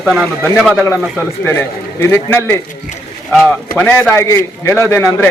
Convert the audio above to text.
ನಾನು ಧನ್ಯವಾದಗಳನ್ನು ಸಲ್ಲಿಸ್ತೇನೆ. ಈ ನಿಟ್ಟಿನಲ್ಲಿ ಕೊನೆಯದಾಗಿ ಹೇಳೋದೇನೆಂದ್ರೆ.